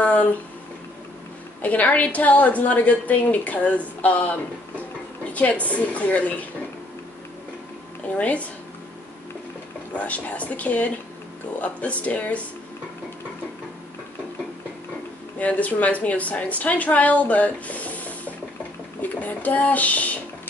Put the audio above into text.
I can already tell it's not a good thing because you can't see clearly. Anyways, rush past the kid, go up the stairs. Man, this reminds me of Siren's Time Trial, but Mega Man Dash.